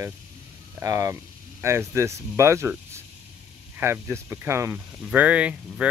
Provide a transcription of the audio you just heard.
As this buzzards have just become very, very